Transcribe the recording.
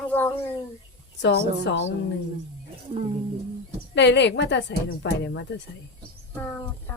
221 221 ได้เลขมาแต่ไสน้องไปได้มาแต่ไส น้อง